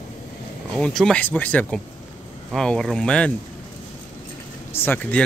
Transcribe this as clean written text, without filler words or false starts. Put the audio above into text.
وأنتم حسبوا حسابكم. ها هو الرمان ال sac ديال.